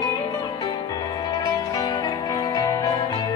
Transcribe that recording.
(no speech)